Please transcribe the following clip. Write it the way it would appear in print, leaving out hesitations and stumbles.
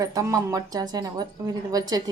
તમામ મરચાં છે ને આવી રીતે વચ્ચેથી.